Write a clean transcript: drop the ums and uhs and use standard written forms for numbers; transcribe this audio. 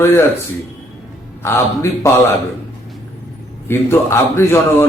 হয়ে যাচ্ছি, আপনি পালাবেন, কিন্তু আপনি জনগণ।